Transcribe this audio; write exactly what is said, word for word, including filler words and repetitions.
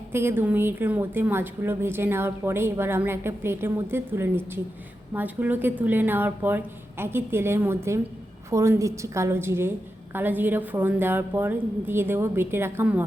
এক থেকে দু মিনিটের মধ্যে মাছগুলো ভেজে নেওয়ার পরে এবার আমরা একটা প্লেটের মধ্যে তুলে নিচ্ছি। মাছগুলোকে তুলে নেওয়ার পর একই তেলের মধ্যে ফোড়ন দিচ্ছি কালো জিরে। কালো জিরে ফোড়ন দেওয়ার পর দিয়ে দেবো বেটে রাখা মশলা।